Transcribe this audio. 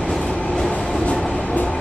(no speech)